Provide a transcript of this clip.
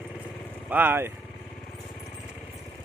ไป